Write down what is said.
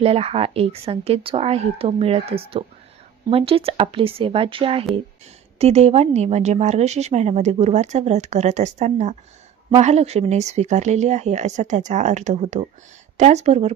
आपल्याला हा एक संकेत जो आहे तो मिळत असतो. म्हणजेच आपली सेवा जी आहे ती देवांनी म्हणजे मार्गशीर्ष महिन्यामध्ये गुरुवारचं व्रत करत असताना महालक्ष्मीने स्वीकारलेली आहे असा त्याचा अर्थ होतो. त्याचबरोबर.